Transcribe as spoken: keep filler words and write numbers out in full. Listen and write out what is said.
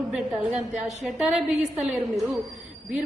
పెట్టాలి అంతే. ఆ షట్టరే బిగిస్తలేరు మీరు. బీర్.